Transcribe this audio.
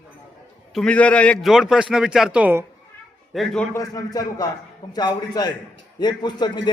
तुम्ही जर एक जोड प्रश्न विचारतो, एक जोड प्रश्न विचारू का? तुमच्या आवडीचा आहे. एक पुस्तक मी.